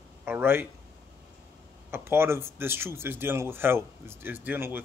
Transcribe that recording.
All right? A part of this truth is dealing with hell, is dealing with